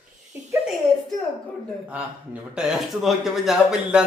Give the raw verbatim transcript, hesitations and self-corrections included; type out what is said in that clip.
ഇക്ക് ടേസ്റ്റ് നോക്കുന്നുണ്ട്. ആ, ഇനിയിപ്പോ ടേസ്റ്റ് നോക്കിയപ്പോ ഞാൻ ഇപ്പൊ ഇല്ല.